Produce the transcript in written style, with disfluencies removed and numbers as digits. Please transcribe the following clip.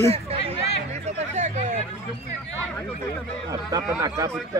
A tapa na capa.